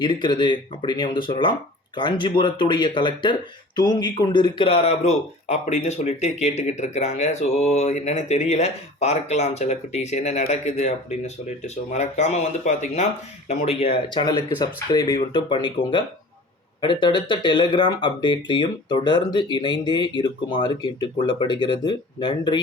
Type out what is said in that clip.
இருக்கிறது அப்படின்னே வந்து சொல்லலாம். காஞ்சிபுரத்துடைய கலெக்டர் தூங்கி கொண்டிருக்கிறாரா ப்ரோ அப்படின்னு சொல்லிட்டு கேட்டுக்கிட்டு இருக்கிறாங்க. ஸோ என்னன்னு தெரியல, பார்க்கலாம் செல்லக்குட்டீஸ் என்ன நடக்குது அப்படின்னு சொல்லிட்டு. ஸோ மறக்காமல் வந்து பார்த்தீங்கன்னா நம்முடைய சேனலுக்கு சப்ஸ்கிரைபை மட்டும் பண்ணிக்கோங்க. அடுத்தடுத்த டெலிகிராம் அப்டேட்லையும் தொடர்ந்து இணைந்தே இருக்குமாறு கேட்டுக்கொள்ளப்படுகிறது. நன்றி.